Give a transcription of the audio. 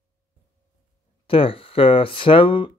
Так,